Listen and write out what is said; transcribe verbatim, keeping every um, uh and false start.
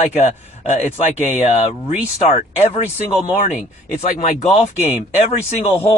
Like a, uh, it's like a uh, restart every single morning. It's like my golf game, every single hole.